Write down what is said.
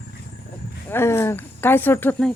काय सोटवत नाही.